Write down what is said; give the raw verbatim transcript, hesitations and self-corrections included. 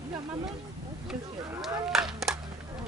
You got my money?